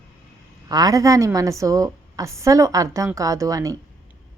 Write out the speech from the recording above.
ఆడదాని మనసు అస్సలు అర్థం కాదు అని.